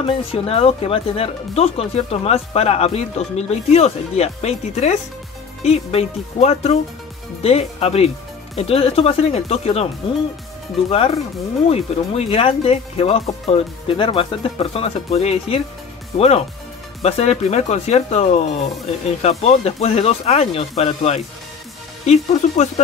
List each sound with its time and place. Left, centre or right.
0.0 s speech: left
10.9 s speech: left